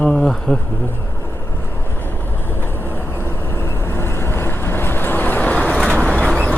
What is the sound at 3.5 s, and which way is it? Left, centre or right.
Vehicle, left.